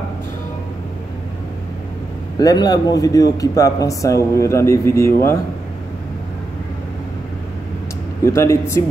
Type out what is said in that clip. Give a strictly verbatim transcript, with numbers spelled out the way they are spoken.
Lè m lage yon videyo ki pa pran san yo pou yo tande videyo an, yo tande ti.